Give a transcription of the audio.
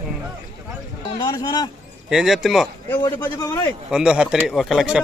ఏం చెప్తామో? 1 10 1 1 లక్ష.